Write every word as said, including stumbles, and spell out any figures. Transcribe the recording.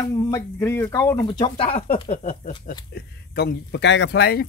មិនគ្រីកោនមកចុកតើកងបកែកផ្លែង។